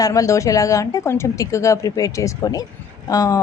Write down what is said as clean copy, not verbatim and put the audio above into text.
Normal దోశలాగా అంటే కొంచెం థిక్గా ప్రిపేర్ చేసుకొని.